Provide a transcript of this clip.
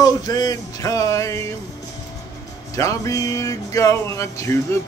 Closing time. Time for you to go on to the